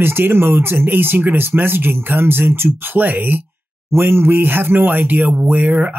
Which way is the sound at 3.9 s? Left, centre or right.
Right.